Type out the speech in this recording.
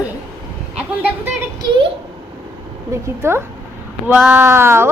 এখন দেখো তো এটা কি? দেখি তো। ওয়াও।